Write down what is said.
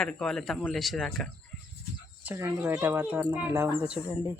ఆడుకోవాలి తమ్ముళ్ళు లేచేదాకా. చూడండి బయట వాతావరణం ఎలా ఉందో చూడండి.